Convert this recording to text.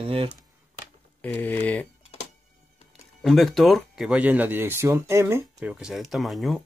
Tener un vector que vaya en la dirección m, pero que sea de tamaño